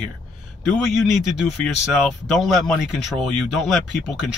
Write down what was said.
Here. Do what you need to do for yourself. Don't let money control you. Don't let people control.